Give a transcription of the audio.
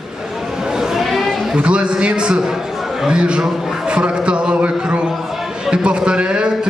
В глазницах вижу фракталовый круг и повторяю.